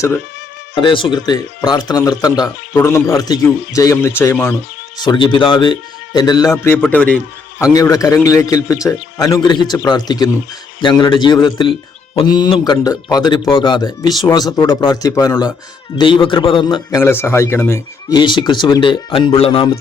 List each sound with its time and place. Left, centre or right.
0.8 s a man's voice: centre
6.5 s a man's voice: centre; by 19.8 s left